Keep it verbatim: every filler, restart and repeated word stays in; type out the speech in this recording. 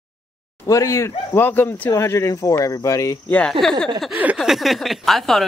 What are you? Welcome to a hundred and four, everybody. Yeah. I thought.